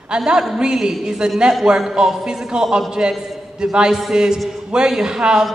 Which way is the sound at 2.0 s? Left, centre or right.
Centre.